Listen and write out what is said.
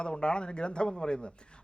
അതുകൊണ്ടാണ് അതിന് ഗ്രന്ഥമെന്ന് പറയുന്നത്.